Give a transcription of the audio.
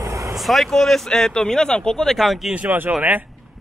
最高です。皆さんここで換金しましょうね。